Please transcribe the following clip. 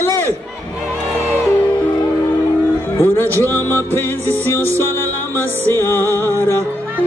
Unajua mapenzi sio swala la masiara.